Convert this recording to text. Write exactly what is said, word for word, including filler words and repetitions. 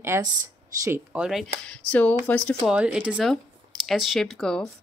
S shape. All right, so first of all, it is a S-shaped curve.